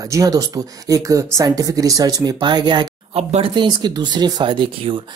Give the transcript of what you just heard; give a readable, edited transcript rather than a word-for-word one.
जी हाँ दोस्तों, एक साइंटिफिक रिसर्च में पाया गया है। अब बढ़ते हैं इसके दूसरे फायदे की ओर।